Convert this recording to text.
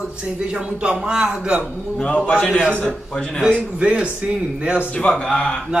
Cerveja muito amarga. Muito Não, pode ir nessa, pode ir nessa. Vem assim, nessa. Devagar. Na